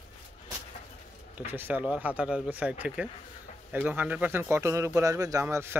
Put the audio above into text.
এটা হচ্ছে সালোয়ার, হাতাটা আসবে সাইড থেকে, একদম 100% কটনের উপর আসবে। জামার।